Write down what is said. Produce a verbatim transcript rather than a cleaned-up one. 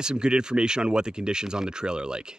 Some good information on what the conditions on the trail are like.